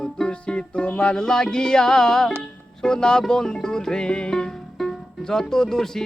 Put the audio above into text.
দোষী তোমার লাগিয়া সোনা বন্ধু রে, যত দোষী।